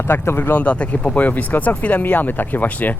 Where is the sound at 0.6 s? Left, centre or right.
Left.